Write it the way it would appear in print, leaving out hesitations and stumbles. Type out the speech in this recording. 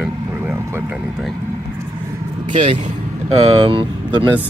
Really unclipped anything. Okay, the Miss